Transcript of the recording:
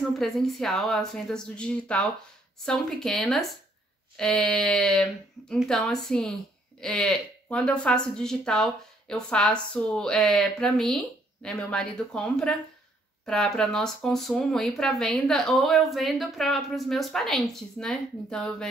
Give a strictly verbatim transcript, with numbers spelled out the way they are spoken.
No presencial, as vendas do digital são pequenas. É, então, assim, é, quando eu faço digital, eu faço é, pra mim, né? Meu marido compra pra, pra nosso consumo e pra venda, ou eu vendo pra, pros meus parentes, né? Então, eu vendo.